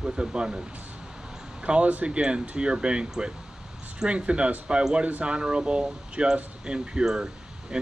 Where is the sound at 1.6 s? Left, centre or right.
Right.